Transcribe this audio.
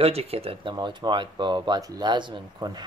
Logic gate عندنا مجموعة بوابات لازم نكون.